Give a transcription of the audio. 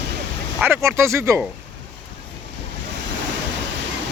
আরে করতেছি তো।